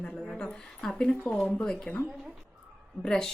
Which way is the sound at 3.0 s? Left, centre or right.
Centre.